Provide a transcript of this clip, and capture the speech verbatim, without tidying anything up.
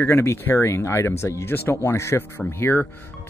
You're gonna be carrying items that you just don't wanna shift from here.